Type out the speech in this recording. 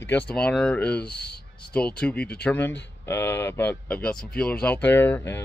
The guest of honor is still to be determined, but I've got some feelers out there, and